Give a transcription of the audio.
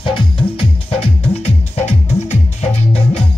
(no speech)